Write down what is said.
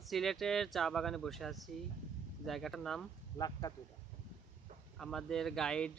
সিলেটের চা বাগানে বসে আছি। জায়গাটার নাম লাক্কাতুরা। আমাদের গাইড।